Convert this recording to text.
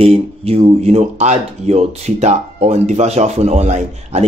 Then you add your Twitter on the virtual phone online, and